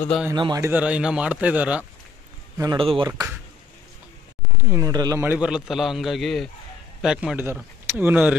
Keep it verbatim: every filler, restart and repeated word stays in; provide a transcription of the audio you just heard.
ಅದ ಇನ್ನ ಮಾಡಿದಾರ, ಇನ್ನ ಮಾಡ್ತಾ ಇದಾರ, ಇನ್ನ ನಡೆದು ವರ್ಕ್. ಇವ್ ನೋಡ್ರಿ, ಎಲ್ಲ ಮಳೆ ಬರ್ಲತ್ತಲ್ಲ, ಹಂಗಾಗಿ ಪ್ಯಾಕ್ ಮಾಡಿದಾರ ಇವನ್ನ.